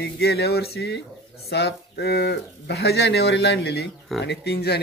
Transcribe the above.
गेल्या वर्षी 7-10 जानेवारीला आणलेली आणि 3 जानेवारी.